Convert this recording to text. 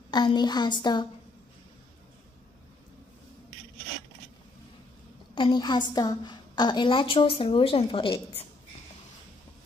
And it has the electro solution for it.